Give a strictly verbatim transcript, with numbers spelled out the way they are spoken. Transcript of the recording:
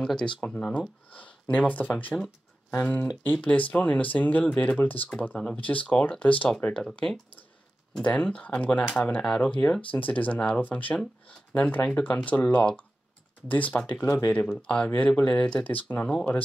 తీసుకుంటున్నాను, name of the function. And ఈ ప్లేస్లో నేను single variable తీసుకోబోతున్నాను, which is called rest operator. Okay, then I'm gonna have an arrow here since it is an arrow function, and I'm trying to console log this particular variable. ఆ variable ఏదైతే తీసుకున్నానో.